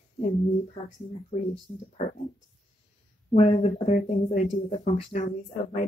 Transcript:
in the Parks and Recreation Department. One of the other things that I do with the functionalities of my